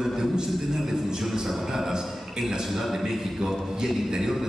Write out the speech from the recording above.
Durante un centenar de funciones agotadas en la Ciudad de México y el interior de